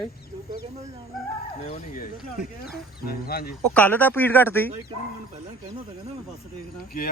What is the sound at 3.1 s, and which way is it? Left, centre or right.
Speech, left.